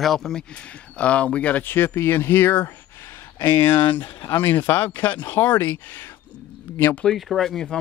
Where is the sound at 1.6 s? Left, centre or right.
Left.